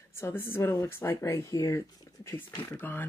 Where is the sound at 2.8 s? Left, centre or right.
Left.